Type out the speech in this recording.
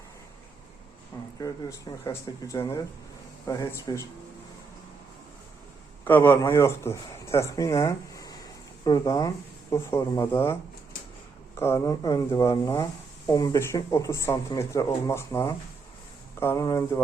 Gördüyünüz kimi xəstə gücənir və heç bir qabarma yoxdur. Təxminən buradan bu formada qarnın ön divarına 15-in 30 sm olmaqla qarnın ön divarına.